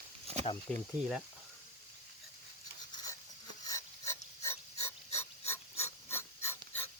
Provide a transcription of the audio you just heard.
ตำเต็มที่แล้ว